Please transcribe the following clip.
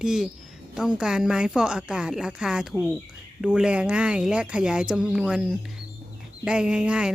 ที่ต้องการไม้ฟอกอากาศราคาถูก ดูแลง่ายและขยายจำนวน ได้ง่ายๆ